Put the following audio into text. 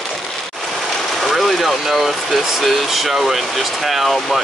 I really don't know if this is showing just how much